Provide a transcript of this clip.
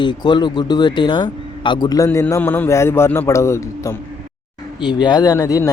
ఈ కోళ్ళు గుడ్డు పెట్టినా ఆ గుడ్లను తిన్నా మనం వ్యాధి బారిన పడగలుగుతాం. ఈ వ్యాధి అనేది.